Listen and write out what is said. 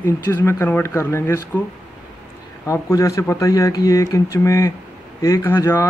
Inches में convert कर लेंगे इसको। आपको जैसे पता ही है कि ये 1 इंच में 1000।